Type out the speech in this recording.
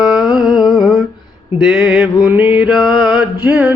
దేవుని రాజ్య.